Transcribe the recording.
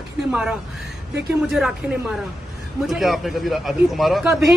ने मारा, देखिए मुझे राखी ने मारा। मुझे तो क्या आपने कभी आदिल को मारा? कभी।